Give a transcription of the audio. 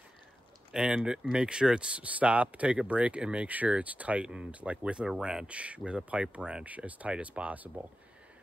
And make sure it's stop, take a break, and make sure it's tightened, like with a wrench, with a pipe wrench, as tight as possible.